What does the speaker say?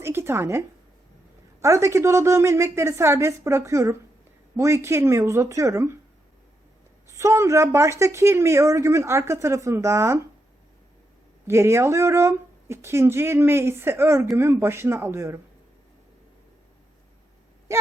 İki tane. Aradaki doladığım ilmekleri serbest bırakıyorum. Bu iki ilmeği uzatıyorum. Sonra baştaki ilmeği örgümün arka tarafından geriye alıyorum. İkinci ilmeği ise örgümün başına alıyorum.